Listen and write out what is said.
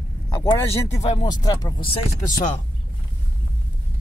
Agora a gente vai mostrar para vocês, pessoal.